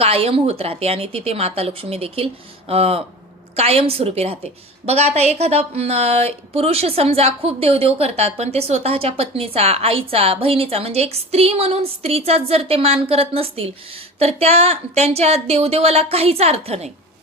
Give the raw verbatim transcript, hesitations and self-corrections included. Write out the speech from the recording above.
कायम होत राहते आणि तिथे माता लक्ष्मी देखील कायमस्वरूपी राहते. बघा, आता एखादा पुरुष समजा खूप देवदेव करतात, पण ते स्वतःच्या पत्नीचा, आईचा, बहिणीचा, म्हणजे एक स्त्री म्हणून स्त्रीचाच जर ते मान करत नसतील तर त्या त्यांच्या देवदेवाला काहीच अर्थ नाही.